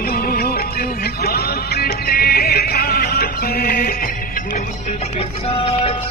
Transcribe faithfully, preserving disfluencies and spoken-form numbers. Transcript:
हांकते कांपे भूत पिशाच।